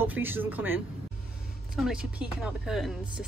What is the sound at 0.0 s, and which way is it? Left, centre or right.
A woman's voice, centre.